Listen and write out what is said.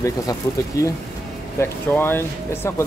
Ver que essa fruta aqui, pak choi, deve ser uma coisa.